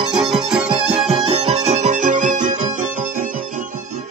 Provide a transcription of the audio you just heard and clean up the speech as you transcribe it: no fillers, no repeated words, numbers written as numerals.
(no speech)